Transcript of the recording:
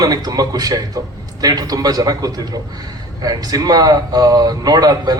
ನನಗೆ ತುಂಬಾ ಖುಷಿ ಆಯಿತು. ಥಿಯೇಟರ್ ತುಂಬಾ ಜನ ಕೂತಿದ್ರು. And cinema ನೋಡಾದ್ಮೇಲೆ.